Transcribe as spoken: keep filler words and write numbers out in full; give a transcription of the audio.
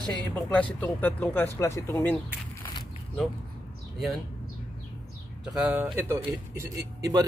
Ibang klase itong tatlong klase, klase itong min, no? Ayan. Tsaka ito, iba.